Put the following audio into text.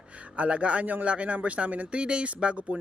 Alagaan nyo ang lucky numbers namin ng 3 days bago po.